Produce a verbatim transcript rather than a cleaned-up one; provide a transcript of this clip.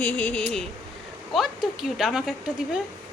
কত কিউট, আমাকে একটা দিবে?